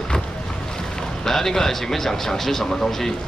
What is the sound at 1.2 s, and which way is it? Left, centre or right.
Speech, centre.